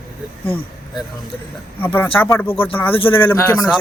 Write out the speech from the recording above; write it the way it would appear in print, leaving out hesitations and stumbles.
அல்ஹம்துலில்லாஹ். அப்புறம் சாப்பாடு போக்குவரத்து அது சொல்லவே இல்லை, முக்கியமான.